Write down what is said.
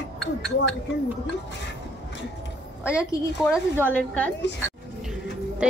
ওই কি কি করেছে জলের কাজ। তো।